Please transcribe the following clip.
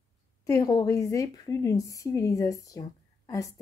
Terrorisé plus d'une civilisation,